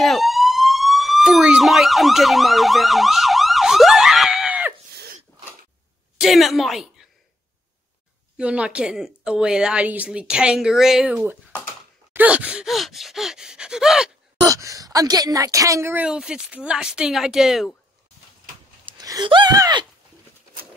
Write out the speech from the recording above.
Out. Freeze, mate! I'm getting my revenge. Damn it, mate! You're not getting away that easily, kangaroo! I'm getting that kangaroo if it's the last thing I do.